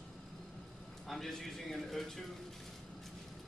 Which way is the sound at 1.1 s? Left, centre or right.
Centre.